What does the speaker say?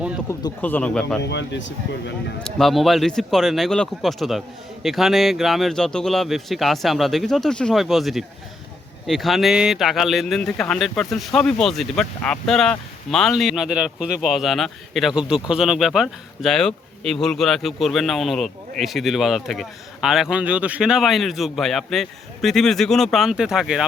তো খুব দুঃখজনক ব্যাপার। মোবাইল রিসিভ করবেন না বা মোবাইল রিসিভ করেন না, এগুলো খুব কষ্টদায়ক। এখানে গ্রামের যতগুলো ব্যবসায়িক আছে আমরা দেখি যথেষ্ট সবাই পজিটিভ। এখানে টাকা লেনদেন থেকে 100% সবই পজিটিভ, বাট আপনারা মাল নিয়ে আপনাদের আর খুঁজে পাওয়া যায় না, এটা খুব দুঃখজনক ব্যাপার। যাই হোক, এই ভুল করে আর কেউ করবেন না, অনুরোধ এই সিধুলি বাজার থেকে। আর এখন যেহেতু সেনাবাহিনীর যুগ ভাই, আপনি পৃথিবীর যে কোনো প্রান্তে থাকেন।